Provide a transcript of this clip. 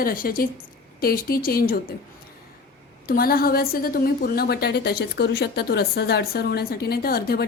रश्श्याची टेस्टही change होते. तुम्हाला हवे असेल तर तुम्ही पूर्ण बटाटे तसेच करू शकता, तो रस्सा जाडसर होण्यासाठी, नाही तर अर्धे.